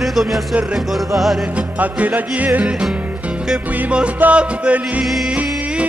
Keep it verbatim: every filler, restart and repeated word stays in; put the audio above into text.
Me hace recordar aquel ayer que fuimos tan felices.